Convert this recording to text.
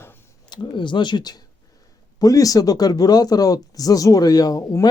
Значить, полізся до карбюратора, от зазори я уменшив.